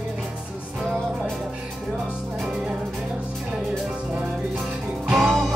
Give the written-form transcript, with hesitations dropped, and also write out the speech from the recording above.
Старая, крестная, мерзкая зависть.